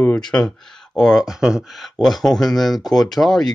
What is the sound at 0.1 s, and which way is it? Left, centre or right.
Speech, centre.